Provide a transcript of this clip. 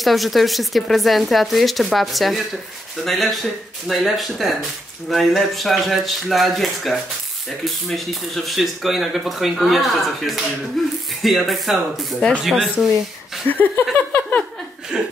Myślał, że to już wszystkie prezenty, a tu jeszcze babcia. Jeszcze, to najlepsza rzecz dla dziecka. Jak już myślicie, że wszystko i nagle pod choinką jeszcze coś jest. Ja tak samo tutaj. Też pasuje.